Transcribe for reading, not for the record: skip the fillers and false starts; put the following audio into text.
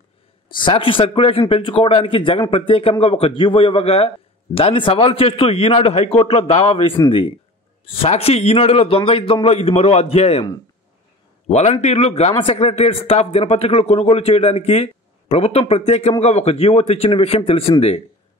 సాక్షి circulation పెంచుకోవడానికి జగన్ ప్రత్యేకంగా ఒక జీవో ఇవ్వగా దాన్ని సవాల్ చేస్తూ ఈనాడు హైకోర్టులో దావా వేసింది. సాక్షి ఈనాడులో ద్వంద్వ యుద్ధంలో ఇది మరో అధ్యాయం. వాలంటీర్లు, గ్రామ సెక్రటరియట్ స్టాఫ్ దినపత్రికలు కొనుగోలు చేయడానికి ప్రభుత్వం ప్రత్యేకంగా ఒక జీవో తెచ్చిన విషయం తెలిసిందే.